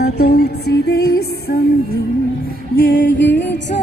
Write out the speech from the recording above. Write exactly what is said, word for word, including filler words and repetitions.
獨自的身影，夜雨中。